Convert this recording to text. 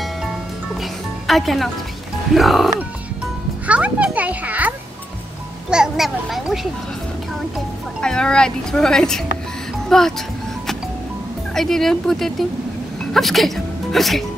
I cannot speak. No! How much did I have? Well, never mind. We should just count it for. I already threw it, but I didn't put it in. I'm scared. I'm scared.